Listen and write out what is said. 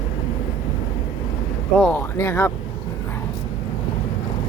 ก็เนี่ยครับ